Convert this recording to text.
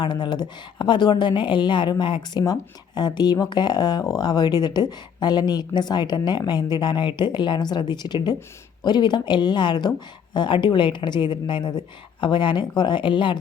ആണെന്നുള്ളത്. അപ്പോൾ അതുകൊണ്ട് തന്നെ എല്ലാവരും മാക്സിമം തീമൊക്കെ അവോയ്ഡ് ചെയ്തിട്ട് നല്ല നീറ്റ്നെസ് ആയിട്ട് തന്നെ മെഹന്തി ഇടാനായിട്ട് എല്ലാവരും ശ്രദ്ധിച്ചിട്ടുണ്ട്. ഒരുവിധം എല്ലാവരും അടിപൊളിയായിട്ടാണ് ചെയ്തിട്ടുണ്ടായിരുന്നത്. അപ്പോൾ ഞാൻ എല്ലാവരും.